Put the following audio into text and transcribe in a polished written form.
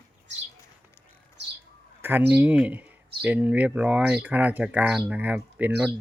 คันนี้เป็นเรียบร้อยข้าราชการนะครับ เป็นรถ